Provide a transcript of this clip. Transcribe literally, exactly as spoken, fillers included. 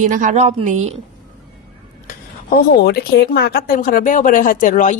นะคะ รอบนี้ โอ้โห เค้กมาก็เต็มคาราเบลไปเลยค่ะ